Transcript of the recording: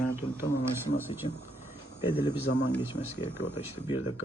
Jeneratörün tamamen ısınması için belirli bir zaman geçmesi gerekiyor. O da işte 1 dakika.